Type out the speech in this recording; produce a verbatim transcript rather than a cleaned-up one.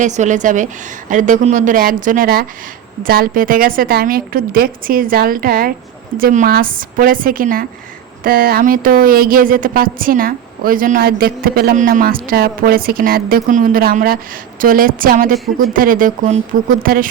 চলে যাবে। আর দেখুন বন্ধুরা, একজনেরা জাল পেতে গেছে, তা আমি একটু দেখছি জালটার যে মাছ পড়েছে কিনা। তা আমি তো এগিয়ে যেতে পারছি না, ওই জন্য আর দেখতে পেলাম না মাছটা পড়েছে কিনা। আর দেখুন বন্ধুরা, আমরা চলে এসেছি আমাদের পুকুর ধারে। দেখুন পুকুর ধারে।